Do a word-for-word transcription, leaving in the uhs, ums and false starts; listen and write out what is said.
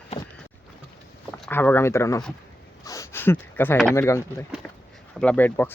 हा बघा मित्रांनो, कसा हेल्मेट घालून चालतोय. आपला बेट बॉक्स.